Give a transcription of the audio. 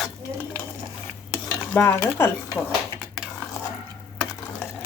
బాగా కలుపుకోవాలి.